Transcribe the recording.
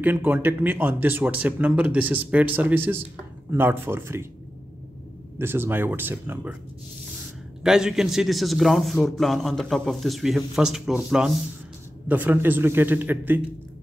You can contact me on this WhatsApp number. This is paid services, not for free. This is my WhatsApp number. Guys, you can see this is ground floor plan. On the top of this we have first floor plan. The front is located at the